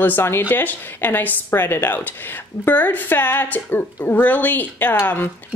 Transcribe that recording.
Lasagna dish and I spread it out. Bird fat really